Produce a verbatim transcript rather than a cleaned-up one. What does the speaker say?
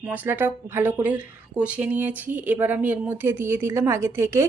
মশলাটা ভালো করে কষিয়ে নিয়েছি। এবার আমি এর মধ্যে দিয়ে দিলাম আগে থেকে।